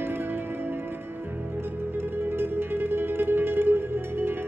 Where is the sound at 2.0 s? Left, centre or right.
Right.